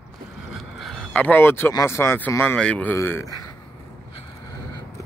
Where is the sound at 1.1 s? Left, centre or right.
Left.